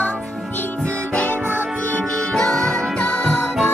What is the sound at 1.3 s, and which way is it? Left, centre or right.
Music, right.